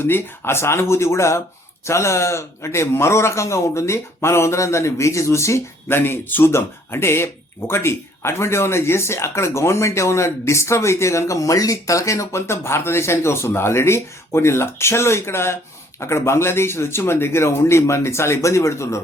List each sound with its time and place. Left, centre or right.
0.0 s speech: left